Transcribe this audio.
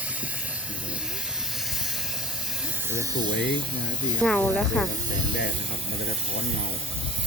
จะสวยนะพี่ เงาแล้วค่ะ แสงแดดนะครับ มันก็จะท้อนเงา